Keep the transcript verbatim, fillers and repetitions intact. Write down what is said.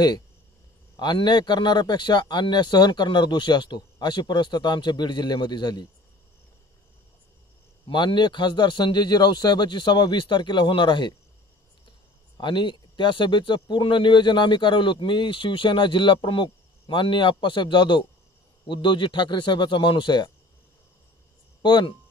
आहे. अन्याय करणाऱ्यापेक्षा अन्याय सहन करणारा दोषी असतो, अशी परिस्थिती आमच्या बीड जिल्ह्यामध्ये झाली. माननीय खासदार संजयजी राऊत साहेबांची सभा वीस तारखेला होणार आहे आणि त्या सभेचं पूर्ण नियोजन आम्ही करवलं होतं. मी शिवसेना जिल्हा प्रमुख माननीय आप्पासाहेब जाधव, उद्धवजी ठाकरे साहेबाचा माणूस आहे, पण.